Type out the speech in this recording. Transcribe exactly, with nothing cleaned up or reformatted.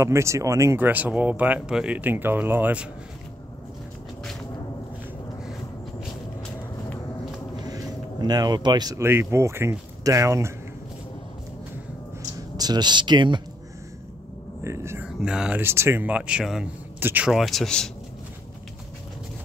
Submit it on Ingress a while back, but it didn't go live. And now we're basically walking down to the skim. Nah, there's too much um, detritus.